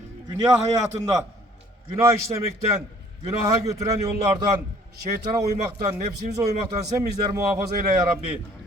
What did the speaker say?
Dünya hayatında günah işlemekten, günaha götüren yollardan, şeytana uymaktan, nefsimize uymaktan sen bizleri muhafaza eyle ya Rabbi.